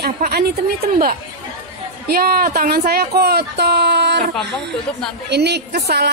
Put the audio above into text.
Apaan hitam-hitam, Mbak? Ya, tangan saya kotor. Gak apa-apa, tutup nanti. Ini kesalahan.